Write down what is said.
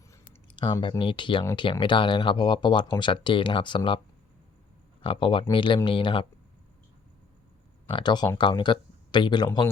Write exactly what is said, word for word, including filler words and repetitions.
แบบนี้เถียงเถียงไม่ได้เลยนะครับ เพราะว่าประวัติผมชัดเจนนะครับสำหรับ ประวัติมีดเล่มนี้นะครับ เจ้าของเก่านี่ก็ตีเป็นหลวงพ่อ